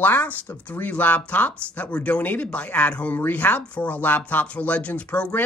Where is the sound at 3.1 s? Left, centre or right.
Left.